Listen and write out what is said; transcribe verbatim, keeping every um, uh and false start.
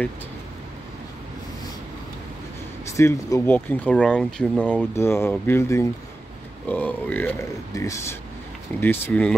Still walking around, you know, the building. Oh yeah, this, this will